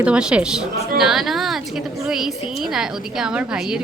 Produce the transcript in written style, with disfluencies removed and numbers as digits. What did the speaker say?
তোমার শেষ? না না, আজকে তো পুরো এই সিন, আর ওদিকে আমার ভাইয়ের।